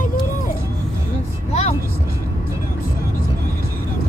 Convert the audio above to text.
Do that? No.